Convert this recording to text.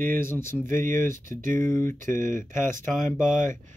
Ideas on some videos to do to pass time by.